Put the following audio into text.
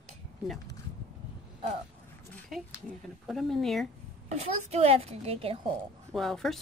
No. Oh. Okay, you're going to put them in there. First, do we have to dig a hole? Well, first